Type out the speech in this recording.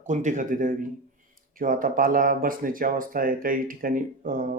कोणती खते द्यावी किंवा आता पाला बसण्याची अवस्था आहे काही ठिकाणी.